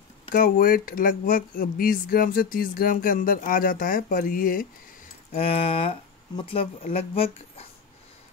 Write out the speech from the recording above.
का वेट लगभग 20 ग्राम से 30 ग्राम के अंदर आ जाता है, पर ये मतलब लगभग।